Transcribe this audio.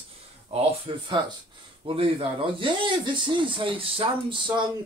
Off, in fact, we'll leave that on. Yeah, this is a Samsung.